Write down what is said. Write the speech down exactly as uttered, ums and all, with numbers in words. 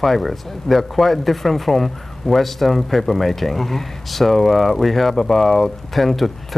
Fibers. They're quite different from Western paper making. So uh, we have about ten to.